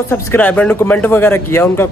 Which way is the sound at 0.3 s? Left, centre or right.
Centre.